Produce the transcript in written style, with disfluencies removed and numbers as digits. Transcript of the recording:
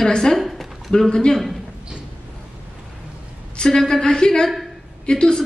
Ngerasa belum kenyang. Sedangkan akhirat itu.